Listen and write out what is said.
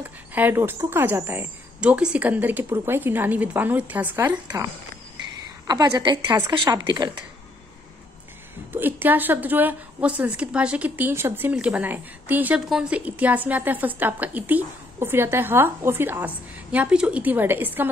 Herodotus को कहा जाता है, जो कि सिकंदर के पूर्व का एक यूनानी विद्वान और इतिहासकार था। अब आ जाता है इतिहास का शाब्दिक अर्थ। तो इतिहास शब्द जो है वो संस्कृत भाषा के तीन शब्द से मिलकर बना है। तीन शब्द कौन से? इतिहास में आता है फर्स्ट आपका इति, और फिर आता है ह, और फिर आस। यहाँ पे जो इति वर्ड है इसका